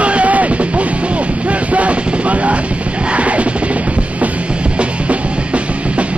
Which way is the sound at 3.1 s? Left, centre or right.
Right.